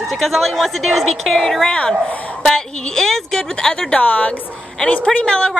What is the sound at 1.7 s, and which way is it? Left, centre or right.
Speech, left.